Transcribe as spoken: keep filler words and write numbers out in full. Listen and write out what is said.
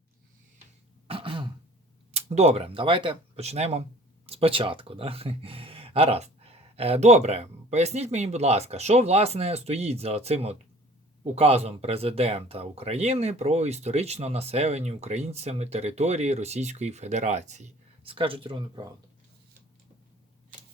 Добре, давайте почнемо спочатку. Да? Гаразд. Е, Добре, поясніть мені, будь ласка, що, власне, стоїть за цим от указом президента України про історично населені українцями території Російської Федерації? Скажуть руни правду.